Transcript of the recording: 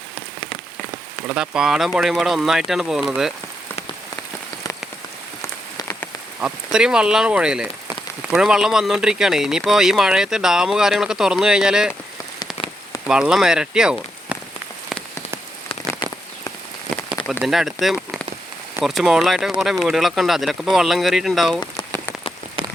ഇവിടുത്തെ പാടം പുഴയും പാടം ഒന്നായിട്ടാണ് പോകുന്നത്. അത്രയും വെള്ളമാണ് പുഴയിൽ. ഇപ്പോഴും വെള്ളം വന്നുകൊണ്ടിരിക്കുകയാണ്. ഇനിയിപ്പോൾ ഈ മഴയത്ത് ഡാം കാര്യങ്ങളൊക്കെ തുറന്നു കഴിഞ്ഞാൽ വെള്ളം ഇരട്ടിയാവും. അപ്പോൾ ഇതിന്റെ അടുത്ത് കുറച്ച് മുകളിലായിട്ടൊക്കെ കുറേ വീടുകളൊക്കെ ഉണ്ട്. അതിലൊക്കെ ഇപ്പോൾ വെള്ളം കയറിയിട്ടുണ്ടാവും.